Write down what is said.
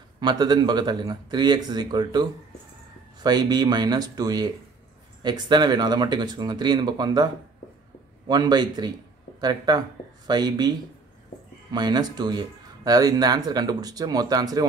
மற்றது இந்த பக்கம் தள்ளுங்க. 3x is equal to 5b minus 2a. X தானே வேணும், அதை மட்டும் வச்சுக்கோங்க. 3 இந்த பக்கம் வந்தால் 1/3, கரெக்டாக? 5b minus 2a. அதாவது இந்த ஆன்சர் கண்டுபிடிச்சிட்டு மொத்த ஆன்சரையும்.